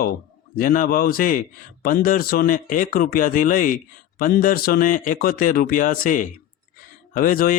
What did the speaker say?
જેના ભાવ છે 1501 રૂપિયાથી લઈ 1571 રૂપિયા છે. હવે જોઈએ.